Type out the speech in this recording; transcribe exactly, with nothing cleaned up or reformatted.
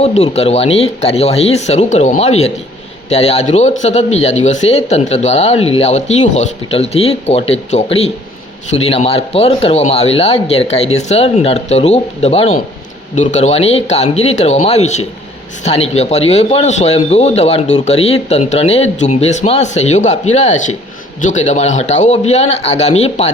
દૂર કરવાની કાર્યવાહી શરૂ કરવામાં આવી હતી. ત્યારે આજરોજ સતત બીજા દિવસે તંત્ર દ્વારા લીલાવતી હોસ્પિટલથી કોટેજ ચોકડી સુધીના માર્ગ પર કરવામાં આવેલા ગેરકાયદેસર નડતરરૂપ દબાણો દૂર કરવાની કામગીરી કરવામાં આવી છે. સ્થાનિક વેપારીઓએ પણ સ્વયંભૂ દબાણ દૂર કરી તંત્રને ઝુંબેશમાં સહયોગ આપી રહ્યા છે. જો કે દબાણ હટાવો અભિયાન આગામી પાંચ